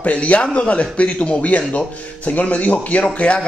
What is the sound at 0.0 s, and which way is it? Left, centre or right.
Speech, left.